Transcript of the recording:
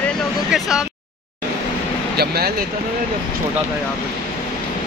लोगों के सामने। जब मैं लेता था ना, जब छोटा था यहाँ पे।